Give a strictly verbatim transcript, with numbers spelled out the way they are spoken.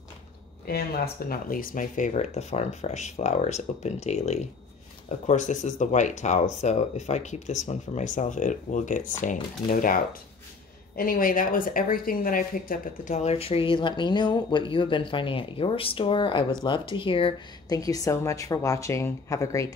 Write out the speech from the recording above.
And last but not least, my favorite, the Farm Fresh Flowers, open daily. Of course, this is the white towel, so if I keep this one for myself, it will get stained, no doubt. Anyway, that was everything that I picked up at the Dollar Tree. Let me know what you have been finding at your store. I would love to hear. Thank you so much for watching. Have a great day.